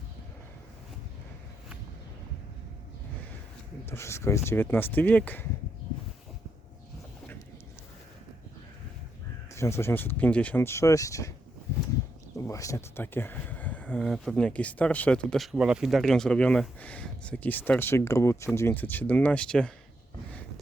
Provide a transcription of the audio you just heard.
To wszystko jest XIX wiek. 1856. No właśnie, to takie pewnie jakieś starsze. Tu też chyba lapidarium zrobione z jakichś starszych grobów 1917.